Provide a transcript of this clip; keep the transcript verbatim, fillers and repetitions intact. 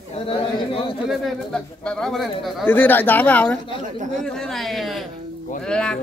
Từ từ đại tá vào đấy. Như thế này là.